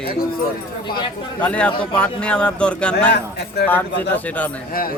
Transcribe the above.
তাহলে এত পাট নিয়ে আমার দরকার নাই, পাট যেটা সেটা নেই।